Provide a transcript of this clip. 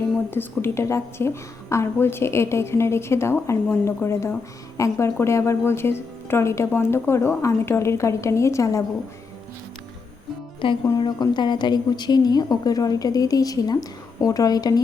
মধ্যে স্কুটিটা রাখছে আর বলছে এটা এখানে রেখে দাও আর বন্ধ করে দাও। একবার করে আবার বলছে ট্রলিটা বন্ধ করো, আমি ট্রলির গাড়িটা নিয়ে চালাবো। তাই কোনো রকম তাড়াতাড়ি গুছিয়ে নিয়ে ওকে ট্রলিটা দিয়ে দিয়েছিলাম। ও ট্রলিটা নিয়ে।